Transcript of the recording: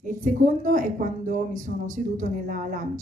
E il secondo è quando mi sono seduto nella lancia.